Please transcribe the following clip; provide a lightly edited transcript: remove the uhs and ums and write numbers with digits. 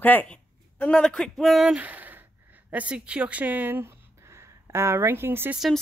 Okay, another quick one. That's the Kyokushin ranking system.